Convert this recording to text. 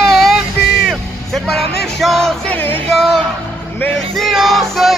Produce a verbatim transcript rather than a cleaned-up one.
Le pire, c'est pas la méchanceté des hommes, mais le silence.